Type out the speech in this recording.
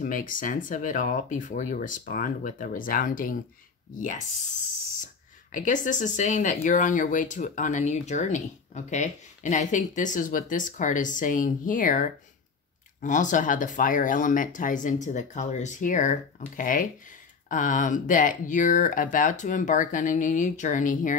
To make sense of it all before you respond with a resounding yes. I guess this is saying that you're on your way to on a new journey, okay? And I think this is what this card is saying here. Also how the fire element ties into the colors here, okay? That you're about to embark on a new journey here.